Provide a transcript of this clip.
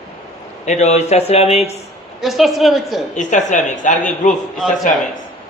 এটা star ceramics. Star সিরামিক্সের। Star ceramics আর কি group star ceramics.